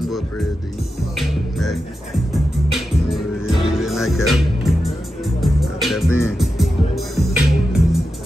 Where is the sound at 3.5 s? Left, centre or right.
Centre.